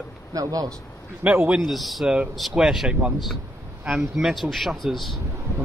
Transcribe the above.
Metal bars. Metal windows, square-shaped ones, and metal shutters.